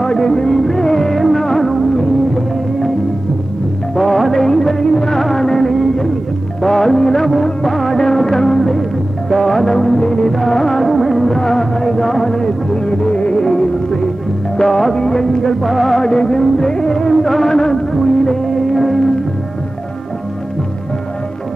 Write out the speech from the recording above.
பாடுகின்றேன் நானும் இங்கே. பாலை வழியான நெஞ்சில் பாலிலவும் பாடல் தந்து காலம் இனிதாகும் என்றாய் கானக்குயிலே என்று காவியங்கள் பாடுகின்றேன் கானக்குயிலே.